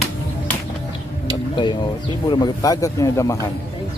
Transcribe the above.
Patay oh. Tibo na magtagak niya damahan.